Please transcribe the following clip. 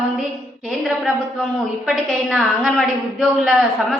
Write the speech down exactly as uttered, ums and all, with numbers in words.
ఉంది. కేంద్ర ప్రభుత్వము ఇప్పటికైనా అంగన్వాడీ ఉద్యోగుల సమస్య.